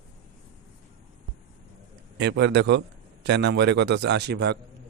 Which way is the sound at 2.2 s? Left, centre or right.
Right.